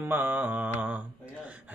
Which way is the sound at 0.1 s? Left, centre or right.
Right.